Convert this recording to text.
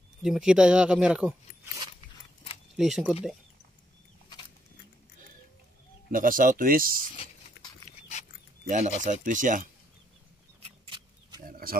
Di makita sa kamera ko. Listen konti. Naka southwest. Yan, naka southwest siya. Yan, naka.